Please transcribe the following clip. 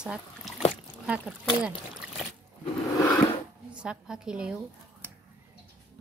ซัก ผ้ากันเปื้อน ซักผ้าขี้ริ้ว